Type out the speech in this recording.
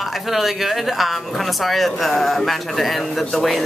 I feel really good. I'm kind of sorry that the match had to end the way